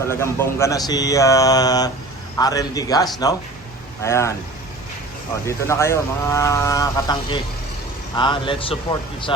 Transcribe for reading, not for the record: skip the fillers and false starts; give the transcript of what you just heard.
Talagang bongga na si RMD Gas, no? Ayan. O, dito na kayo mga katangke. Let's support each